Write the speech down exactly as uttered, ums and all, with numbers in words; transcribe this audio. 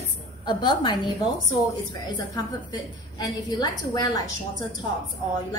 Above my navel, so it's, it's a comfort fit. And if you like to wear like shorter tops or you like